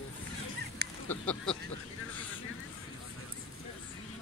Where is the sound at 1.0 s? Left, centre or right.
Centre.